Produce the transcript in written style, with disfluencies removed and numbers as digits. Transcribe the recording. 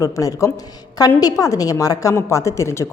பண்ணியிருக்கோம். கண்டிப்பாக அதை நீங்கள் மறக்காமல் பார்த்து தெரிஞ்சுக்கோங்க.